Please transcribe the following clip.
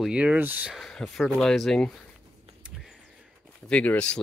Years of fertilizing vigorously.